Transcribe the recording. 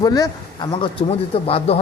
বলে আমাকে চুমু দিতে বাধ্য।